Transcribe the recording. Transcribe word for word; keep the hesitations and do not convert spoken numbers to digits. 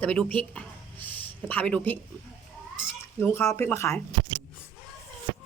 จะไปดูพริก จะพาไปดูพริก ลุงเขาเอาพริกมาขาย